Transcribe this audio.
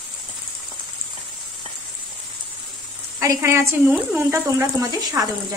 আর এখানে আছে নুন, নুনটা তোমরা তোমাদের স্বাদ অনুযায়ী।